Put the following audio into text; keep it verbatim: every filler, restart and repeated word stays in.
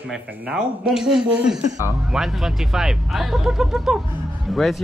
My friend, now boom boom boom. one twenty-five. Where's